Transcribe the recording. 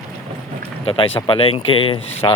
Punta tayo sa palengke, sa